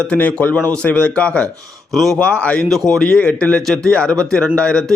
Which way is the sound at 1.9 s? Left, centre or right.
Centre.